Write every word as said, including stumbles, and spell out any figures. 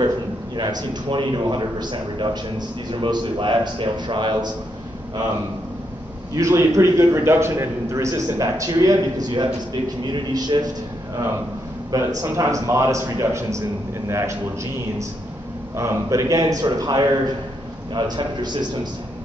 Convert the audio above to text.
From, you know, I've seen twenty to a hundred percent reductions. These are mostly lab scale trials. Um, usually a pretty good reduction in the resistant bacteria because you have this big community shift, um, but sometimes modest reductions in, in the actual genes. Um, but again, sort of higher uh, temperature systems.